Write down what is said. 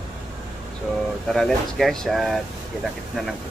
So tara, let's guys, at kita-kits na lang po.